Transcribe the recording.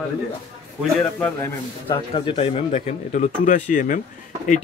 হুইলের আপনার এমএম, চাকার যেটা এমএম দেখেন, এটা হলো 84 mm।